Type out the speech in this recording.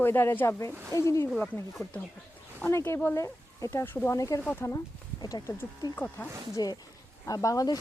ওয়েদারে যাবে, এই জিনিসগুলো আপনাকে করতে হবে। অনেকেই বলে, এটা শুধু অনেকের কথা না, এটা একটা যুক্তির কথা যে বাংলাদেশ।